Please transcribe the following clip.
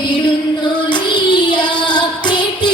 ഇടുന്നു. കേട്ടി.